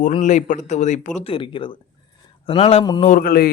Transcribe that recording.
ஒருநிலைப்படுத்துவதை பொறுத்து இருக்கிறது. அதனால் முன்னோர்களை